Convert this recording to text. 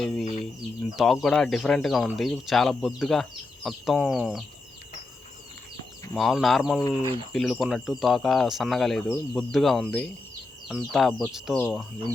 ఇది తోక కూడా డిఫరెంట్గా ఉంది, చాలా బొద్దుగా, మొత్తం మామూలు నార్మల్ పిల్లులకు ఉన్నట్టు తోక సన్నగా లేదు, బొద్దుగా ఉంది, అంతా బొచ్చుతో నిండి.